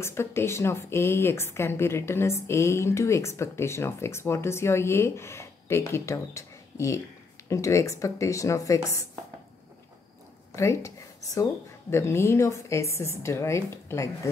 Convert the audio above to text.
Expectation of AX can be written as A into expectation of X. What is your A? Take it out. A into expectation of X, right? So the mean of S is derived like this.